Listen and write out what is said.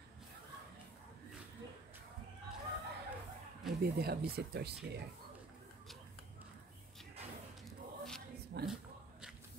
Maybe they have visitors here. This one.